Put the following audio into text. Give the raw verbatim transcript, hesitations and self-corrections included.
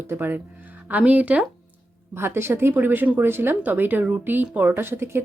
করতে পারেন। আমি এটা ভাতের সাথেই পরিবেশন করেছিলাম, তবে এটা রুটি পরোটার সাথে খেতে।